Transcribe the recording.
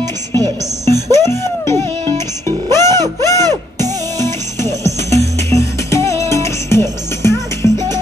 Hips. Hips. Hips. Hips. Hips.